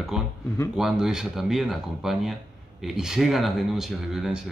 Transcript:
Cuando ella también acompaña y llegan las denuncias de violencia.